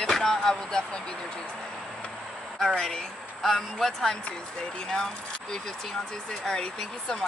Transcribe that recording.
If not, I will definitely be there Tuesday. Alrighty. What time Tuesday? Do you know? 3:15 on Tuesday? Alrighty, thank you so much.